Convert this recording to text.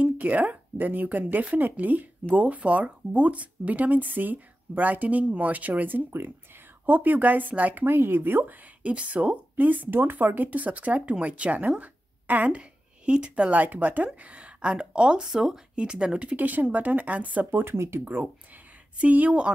Skincare, then you can definitely go for Boots Vitamin C Brightening Moisturizing Cream. Hope you guys like my review. If so, please don't forget to subscribe to my channel and hit the like button and also hit the notification button and support me to grow. See you on